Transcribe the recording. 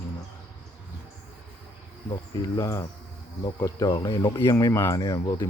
นกพิราบ นกกระจอกนี่ นกเอี้ยงไม่มาเนี่ย ปกติ